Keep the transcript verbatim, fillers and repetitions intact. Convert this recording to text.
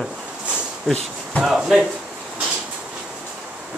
እሺ። አዎ ነይ።